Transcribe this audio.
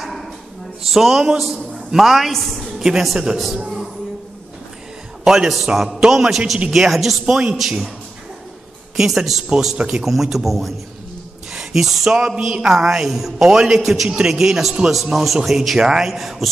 Somos mais que vencedores. Olha só, toma gente de guerra, dispõe-te. Quem está disposto aqui com muito bom ânimo? E sobe a Ai, olha que eu te entreguei nas tuas mãos o rei de Ai, os